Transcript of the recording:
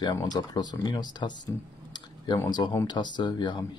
Wir haben unsere Plus- und Minus-Tasten, wir haben unsere Home-Taste, wir haben